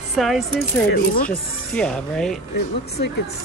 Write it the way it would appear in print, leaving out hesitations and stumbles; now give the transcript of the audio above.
Sizes, or are these just, yeah, right? It looks like it's